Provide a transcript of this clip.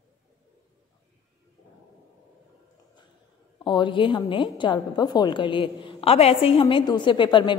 और ये हमने चारों पेपर फोल्ड कर लिए। अब ऐसे ही हमें दूसरे पेपर में।